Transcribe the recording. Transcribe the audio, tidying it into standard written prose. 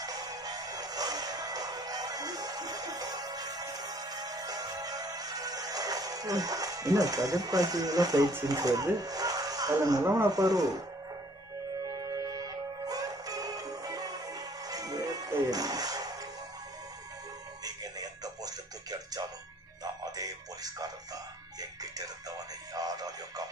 என்ன Fahadh Fazil fight scenes வருது, அதில் நல்லவனா பாரு. வேட்டையன். நீங்க என்ன எந்த போஸ்ட்ல தூக்கி அடிச்சாலும் நான் அதே போலீஸ்காரர் தான். என்கிட்ட இருந்தவனை யாராலையும்.